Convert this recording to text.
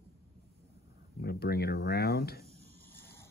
I'm gonna bring it around.